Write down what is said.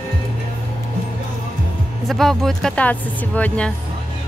Забава будет кататься сегодня.